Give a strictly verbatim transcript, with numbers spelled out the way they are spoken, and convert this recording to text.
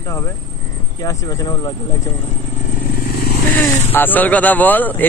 হবে কে আসছে পেছনে, লজ্জা লাগছে মনে হয়। আসল কথা বল।